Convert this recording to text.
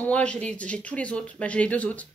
Moi, j'ai tous les autres. Bah, j'ai les deux autres.